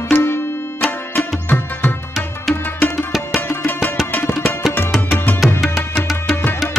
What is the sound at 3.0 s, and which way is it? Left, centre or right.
Music, centre.